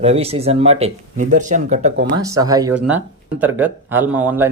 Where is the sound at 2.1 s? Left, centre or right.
Centre.